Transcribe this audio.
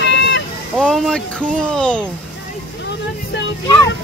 Oh my, cool. Oh, that's so beautiful.